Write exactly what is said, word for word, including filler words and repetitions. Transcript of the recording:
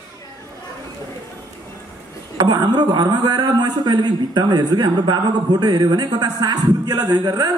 अब हाम्रो घरमा गएर म यसो कहिलेकाहीँ भित्तामा हेर्छु कि हाम्रो बाबाको फोटो हेऱ्यो भने कता सास फुत्किएला झैँ गरेर।